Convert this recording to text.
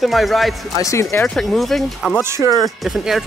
To my right, I see an airtrack moving. I'm not sure if an air